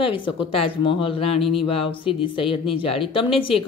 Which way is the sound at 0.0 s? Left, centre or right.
Centre.